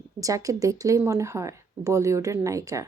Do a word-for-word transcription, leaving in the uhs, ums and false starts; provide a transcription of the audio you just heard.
যাকে দেখলেই মনে হয় বলিউডের নায়িকা।